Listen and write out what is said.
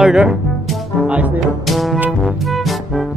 Order. Ayos na yun.